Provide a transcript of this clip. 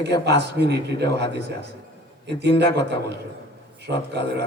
5 minute, এটাও হাদিসে আছে। এই তিনটা কথা বলছে, সৎ কাজের।